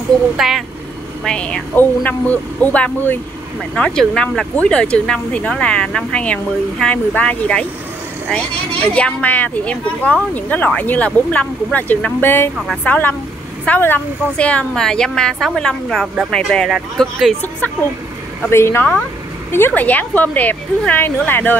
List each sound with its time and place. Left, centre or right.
0.4 s speech: centre
1.2 s speech: centre
3.7 s speech: centre; by 14.0 s left
14.3 s speech: centre
18.5 s speech: left